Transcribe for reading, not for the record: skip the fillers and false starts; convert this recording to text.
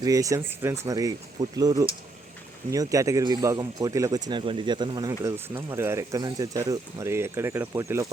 Creations. Friends, మరి Putlur new category విభాగం పోటీలకు వచ్చినటువంటి జతను మనం ఇక్కడ చూస్తున్నాం. మరి వారు ఎక్కడి నుంచి వచ్చారు, మరి ఎక్కడెక్కడ పోటీలో